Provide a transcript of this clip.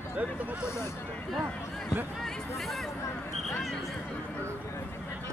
لا.